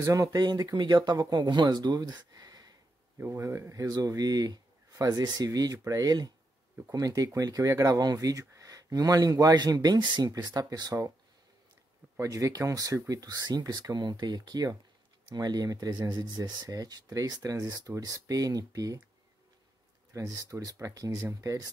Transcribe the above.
Eu notei ainda que o Miguel estava com algumas dúvidas. Eu resolvi fazer esse vídeo para ele. Eu comentei com ele que eu ia gravar um vídeo em uma linguagem bem simples, tá, pessoal? Pode ver que é um circuito simples que eu montei aqui, ó. Um LM317, três transistores PNP, transistores para 15 amperes.